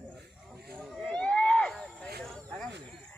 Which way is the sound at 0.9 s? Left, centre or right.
Centre.